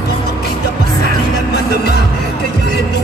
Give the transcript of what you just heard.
Makita pa sa akin at madama. Kaya ito.